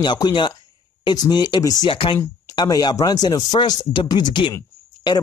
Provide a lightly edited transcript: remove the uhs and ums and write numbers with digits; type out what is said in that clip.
Nya akwanya ɛtumi ɛbɛsi akan ama yɛ aberanteɛ no first debut game. Ɛde.